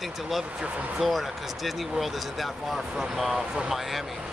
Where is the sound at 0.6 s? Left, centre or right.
Right.